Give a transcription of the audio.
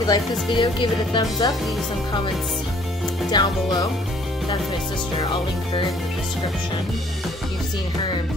You like this video, give it a thumbs up, leave some comments down below. That's my sister. I'll link her in the description. You've seen her in